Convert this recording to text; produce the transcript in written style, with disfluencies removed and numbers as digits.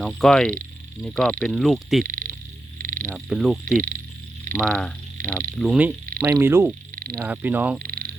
น้องก้อยนี่ก็เป็นลูกติด นะครับเป็นลูกติด มานะครับลุงนี้ไม่มีลูกนะครับพี่น้อง